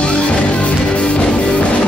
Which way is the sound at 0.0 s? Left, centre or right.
Left.